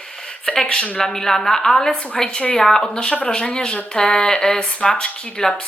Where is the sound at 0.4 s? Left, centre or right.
Centre.